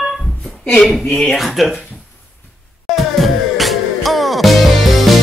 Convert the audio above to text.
Eh merde!